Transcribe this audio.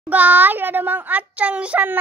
Guys, ada Mang Aceng di sana.